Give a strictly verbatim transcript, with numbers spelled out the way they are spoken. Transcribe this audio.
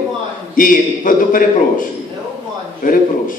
І, ну, перепрошую, перепрошую.